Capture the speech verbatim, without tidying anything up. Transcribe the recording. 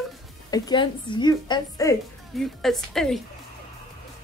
Against U S A, U S A.